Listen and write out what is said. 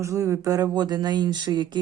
Можливі переводи на інший якийсь.